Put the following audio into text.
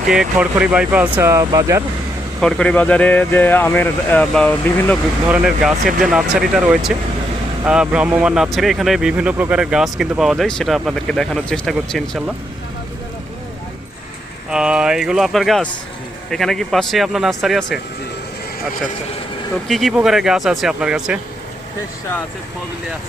কে খড়খড়ি bypass বাজার, খড়খড়ি বাজারে যে আমের বা বিভিন্ন ধরনের গাছের যে নার্সারিটা রয়েছে, ভ্রাম্যমাণ নার্সারি, এখানে বিভিন্ন প্রকারের গাছ কিন্তু পাওয়া যায়, সেটা আপনাদেরকে দেখানোর চেষ্টা করছি ইনশাল্লাহ। এগুলো আপনার গাছ? এখানে কি পাশে আপনার নার্সারি আছে? আচ্ছা আচ্ছা, তো কি কি প্রকারের গাছ আছে আপনার কাছে? ফেসা আছে, ফজলি আছে।